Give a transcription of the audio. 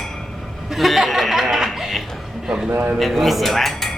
ทำหน้า แต่ไม่มีเสียงไหม